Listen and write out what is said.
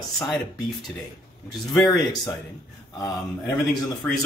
A side of beef today, which is very exciting. And everything's in the freezer.